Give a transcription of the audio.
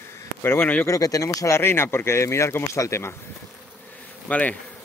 Pero bueno, yo creo que tenemos a la reina porque mirad cómo está el tema. Vale.